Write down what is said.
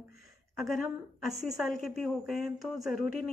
अगर हम 80 साल के भी हो गए हैं तो ज़रूरी नहीं।